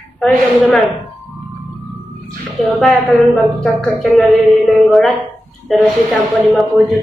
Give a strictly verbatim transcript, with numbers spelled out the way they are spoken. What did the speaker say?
Oke teman-teman, jangan lupa ya kalian bantu subscribe channel Lili Nainggolan dan masih campur lima puluh juta.